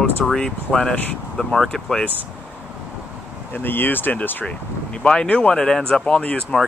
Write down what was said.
To replenish the marketplace in the used industry. When you buy a new one, it ends up on the used market.